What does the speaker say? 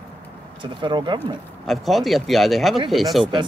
To the federal government. I've called the FBI. They have a case open.